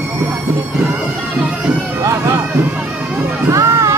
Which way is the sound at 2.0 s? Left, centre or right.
Right.